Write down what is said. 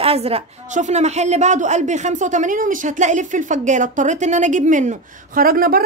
أزرق. شفنا محل بعده قال ب 85 ومش هتلاقي لف الفجاله، اضطريت ان أنا أجيب منه. خرجنا بره.